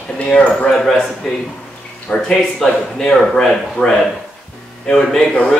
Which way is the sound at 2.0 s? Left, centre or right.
Centre.